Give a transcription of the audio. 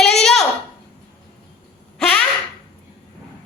ফেলে দিল? হ্যাঁ।